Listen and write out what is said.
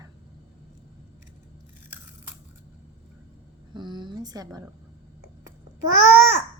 แซ่บบ่ลูก พ่อ.